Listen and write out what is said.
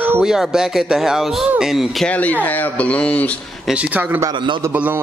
We are back at the house and Callie have balloons and she's talking about another balloon.